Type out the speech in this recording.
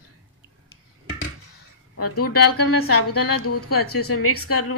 और दूध डालकर मैं साबूदाना दूध को अच्छे से मिक्स कर लूँ।